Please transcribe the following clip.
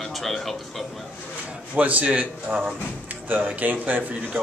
Try to help the club win. Was it the game plan for you to go